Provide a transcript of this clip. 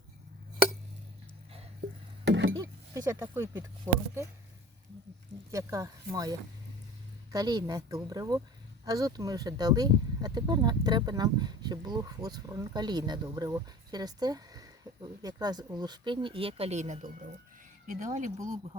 І після такої підкормки, яка має калійне добриво, азот ми вже дали, а тепер треба нам, щоб було фосфорно-калійне добриво. Через те якраз у лушпині є калійне добриво. В ідеалі було б.